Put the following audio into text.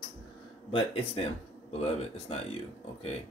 But it's them, beloved. It's not you, okay?